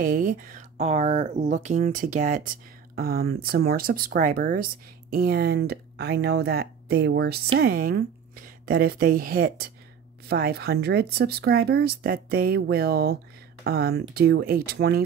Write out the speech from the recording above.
They are looking to get some more subscribers, and I know that they were saying that if they hit 500 subscribers that they will do a